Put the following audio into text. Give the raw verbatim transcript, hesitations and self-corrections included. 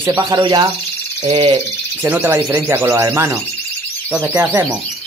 Ese pájaro ya eh, se nota la diferencia con los hermanos. Entonces, ¿qué hacemos?